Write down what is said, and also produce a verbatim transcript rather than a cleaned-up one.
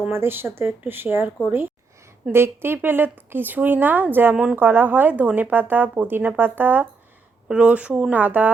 তোমাদের সাথে একটু শেয়ার করি। দেখতেই পেলে কিছুই না, যেমন করা হয় ধনে পাতা, পুদিনা পাতা, রসুন, আদা।